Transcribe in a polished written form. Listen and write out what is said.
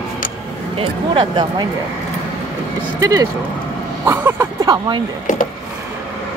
え、コーラって甘いんだよ。知ってるでしょ？コーラって甘いんだよ。